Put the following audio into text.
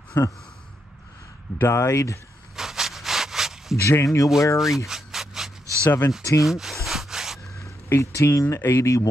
Died January 17th, 1881.